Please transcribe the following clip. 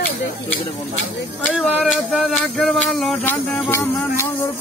এই বারে ডাকের ভালো ডানে বামে নজর।